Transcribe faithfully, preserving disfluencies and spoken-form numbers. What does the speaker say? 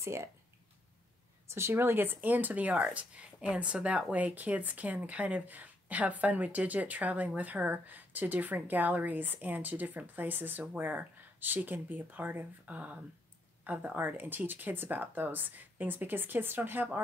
See it. So she really gets into the art. And so that way kids can kind of have fun with Digit, traveling with her to different galleries and to different places of where she can be a part of, um, of the art and teach kids about those things, because kids don't have art.